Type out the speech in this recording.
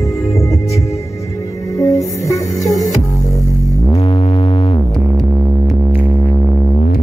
Wis tak.